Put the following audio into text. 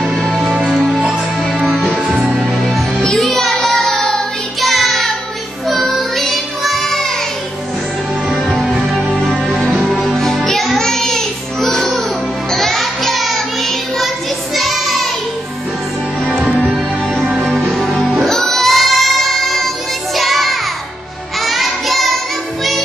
You are we got we fooling ways. You please move, I can't read what you say. Oh, I'm gonna.